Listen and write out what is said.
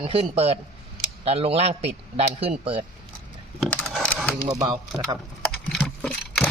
ขึ้นเปิด ดันลงล่างปิด ดันขึ้นเปิด ดึงเบาๆนะครับ